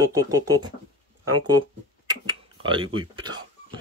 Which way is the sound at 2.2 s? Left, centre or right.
Centre.